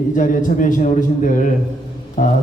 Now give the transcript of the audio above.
이 자리에 참여하신 어르신들.